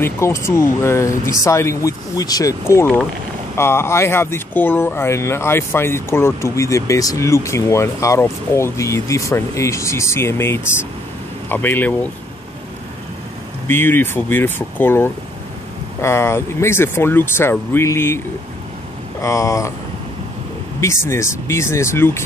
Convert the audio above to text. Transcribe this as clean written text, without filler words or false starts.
When it comes to deciding which color, I have this color and I find this color to be the best looking one out of all the different HTC M8s available. Beautiful, beautiful color. It makes the phone looks really business looking.